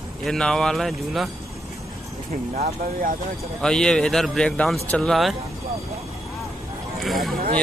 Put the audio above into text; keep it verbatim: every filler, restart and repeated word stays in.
ये नाव वाला है झूला, और ये इधर ब्रेक डांस चल रहा है। ये।